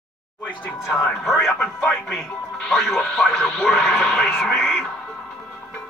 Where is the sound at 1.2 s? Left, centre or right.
Centre.